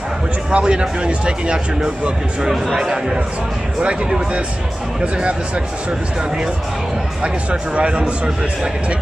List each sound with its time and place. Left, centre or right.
0.5 s speech: right
2.4 s a man's voice: centre; by 4.4 s right
7.7 s speech: right